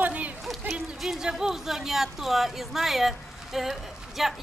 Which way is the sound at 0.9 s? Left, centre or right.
Centre.